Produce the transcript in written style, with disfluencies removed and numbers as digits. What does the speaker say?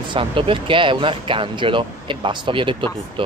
Santo perché è un arcangelo e basta, vi ho detto tutto.